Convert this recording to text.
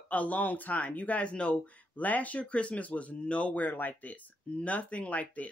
A long time. You guys know last year Christmas was nowhere like this. Nothing like this.